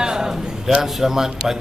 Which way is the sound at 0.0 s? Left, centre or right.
Right.